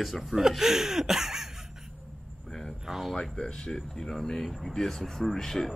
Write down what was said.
Some fruity shit. Man, I don't like that shit, you know what I mean? You did some fruity shit.